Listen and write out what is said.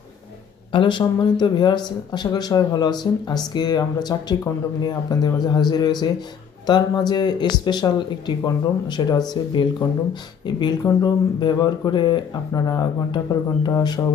Hello সম্মানিত viewers, আশা করি সবাই ভালো আছেন। আজকে আমরা চারটি কন্ডম নিয়ে আপনাদের মাঝে হাজির হয়েছি। তার মাঝে স্পেশাল একটি কন্ডম, সেটা হচ্ছে বেল কন্ডম। এই বেল কন্ডম ব্যবহার করে আপনারা ঘন্টা পর ঘন্টা সব।